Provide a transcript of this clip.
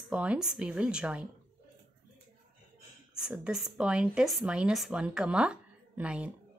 Points we will join. So this point is minus 1 comma 9.